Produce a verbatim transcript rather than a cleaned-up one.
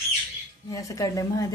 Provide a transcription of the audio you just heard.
मी असं काढलंय. महादेव.